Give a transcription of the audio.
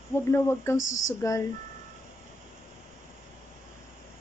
Huwag na huwag kang susugal.